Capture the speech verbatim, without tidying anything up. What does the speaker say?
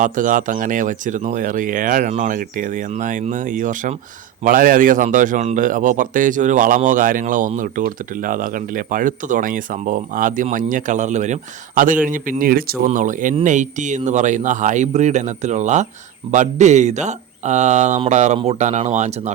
കാത്ത് കാത്ത് അങ്ങനെ വച്ചിരുന്നു. ഏറെ ഏഴെണ്ണമാണ് കിട്ടിയത്. എന്നാൽ ഇന്ന് ഈ വർഷം വളരെയധികം സന്തോഷമുണ്ട്. അപ്പോൾ പ്രത്യേകിച്ച് ഒരു വളമോ കാര്യങ്ങളോ ഒന്നും ഇട്ട് കൊടുത്തിട്ടില്ല. അതാ കണ്ടില്ലേ, പഴുത്ത് തുടങ്ങിയ സംഭവം. ആദ്യം മഞ്ഞ കളറിൽ വരും, അത് കഴിഞ്ഞ് പിന്നീട് ചുവന്നോളും. N I T എന്ന് പറയുന്ന ഹൈബ്രിഡ് ഇനത്തിലുള്ള ബഡ് ചെയ്ത ആ, നമ്മുടെ റംബൂട്ടാനാണ് വാങ്ങിച്ചത്.